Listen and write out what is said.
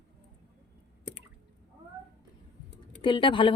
তেলটা ভালো।